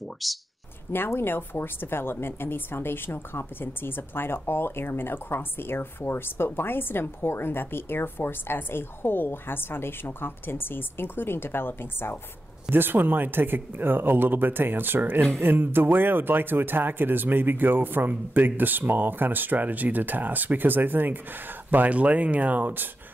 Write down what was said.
Force. Now we know force development and these foundational competencies apply to all airmen across the Air Force, but why is it important that the Air Force as a whole has foundational competencies, including developing self? This one might take a little bit to answer. And the way I would like to attack it is maybe go from big to small, kind of strategy to task, because I think by laying out